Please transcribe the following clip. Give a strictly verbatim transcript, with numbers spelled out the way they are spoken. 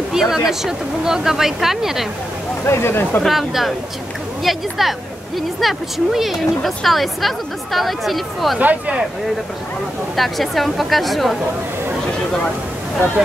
Пила насчет влоговой камеры. Правда, я не знаю, я не знаю, почему я ее не достала. Я сразу достала телефон. Так, сейчас я вам покажу.